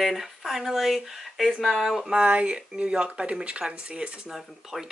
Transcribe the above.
Then finally is my New York bedding, which you can't even see, it says not even point.